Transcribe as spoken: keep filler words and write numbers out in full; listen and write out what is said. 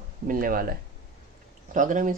मिलने वाला है। तो अगर हम इस